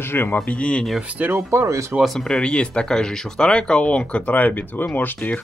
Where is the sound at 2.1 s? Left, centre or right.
Centre; by 5.1 s left.